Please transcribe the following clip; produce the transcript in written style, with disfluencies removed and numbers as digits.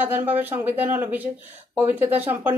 সাধারণভাবে সংবিধান হলো বিশেষ পবিত্রতা সম্পন্ন।